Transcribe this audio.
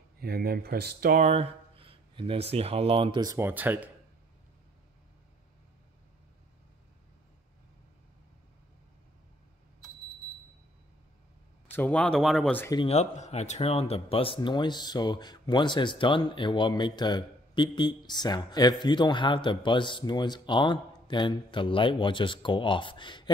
And then press start, and then see how long this will take. So while the water was heating up, I turned on the buzz noise. So once it's done, it will make the beep beep sound. If you don't have the buzz noise on, then the light will just go off.